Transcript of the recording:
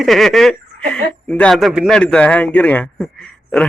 இந்த அதான் பின்னாடி தான் இங்க இருங்க.